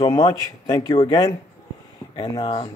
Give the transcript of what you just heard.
So much. Thank you again. And